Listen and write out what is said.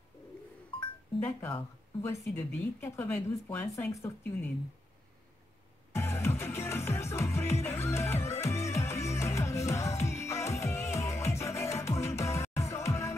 D'accord. Voici The Beat 92.5 sur TuneIn. No te quiero hacer sufrir, es mejor olvidar y dejarlo así. Échame la culpa.